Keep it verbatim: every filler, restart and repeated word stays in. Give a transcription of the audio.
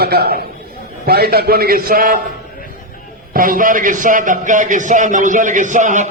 पाय टाकून गिस्सा, फौजदार गिस्सा, धक्का गिस्सा, नौजल गिस्सा.